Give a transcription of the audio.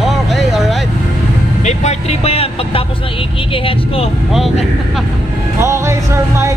Okay, alright. May part 3 pa yan pagtapos ng EK Hatch ko. Okay. Okay, Sir Mike.